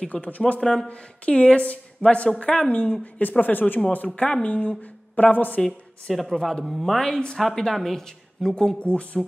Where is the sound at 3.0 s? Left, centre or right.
Left.